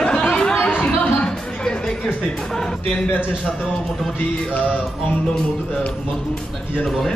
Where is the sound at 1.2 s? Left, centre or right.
Centre.